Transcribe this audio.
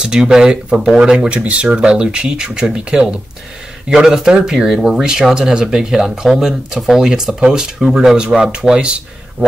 To Dubé for boarding, which would be served by Lucic, which would be killed. You go to the third period, where Reese Johnson has a big hit on Coleman. Toffoli hits the post. Huberdeau is robbed twice.